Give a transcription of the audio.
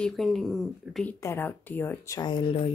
You can read that out to your child or